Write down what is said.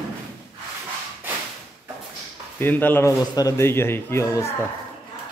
তিনতলার অবস্থাটা দেখে কি অবস্থা।